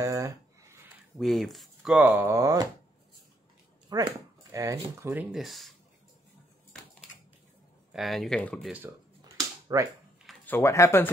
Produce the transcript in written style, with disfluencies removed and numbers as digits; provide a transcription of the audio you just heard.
We've got, right, and including this. And you can include this too. Right. So what happens